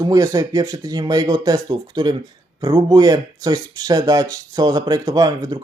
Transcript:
Podsumuję sobie pierwszy tydzień mojego testu, w którym próbuję coś sprzedać, co zaprojektowałem i wydrukowałem.